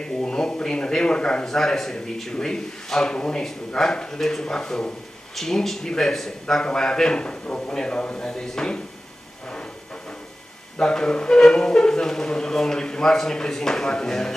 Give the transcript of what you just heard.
1 prin reorganizarea serviciului al Comunei Strugari, județul Bacău. 5. Diverse. Dacă mai avem propuneri la ordinea de zi, dacă nu, dăm cuvântul domnului primar să ne prezinte materia.